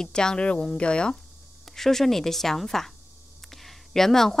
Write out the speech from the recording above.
입장을 옮겨요? 说说你的想法。人们。